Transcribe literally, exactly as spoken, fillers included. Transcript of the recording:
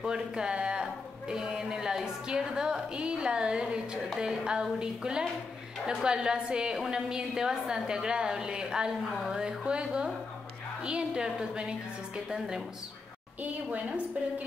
Por cada en el lado izquierdo y lado derecho del auricular, lo cual lo hace un ambiente bastante agradable al modo de juego y entre otros beneficios que tendremos. Y bueno, espero que